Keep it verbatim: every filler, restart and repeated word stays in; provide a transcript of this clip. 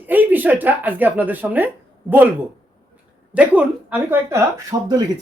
এই বিষয়টা আজকে আপনাদের সামনে বলবো। দেখুন, আমি কয়েকটা শব্দ লিখেছি।